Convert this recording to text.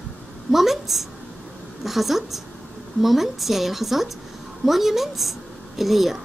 Moment لحظات، moment يعني لحظات، monuments اللي هي.